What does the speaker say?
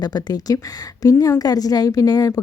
കണ്ടപ്പോഴത്തേക്കും പിന്നെ അവൻ കരച്ചിലായി. പിന്നെ.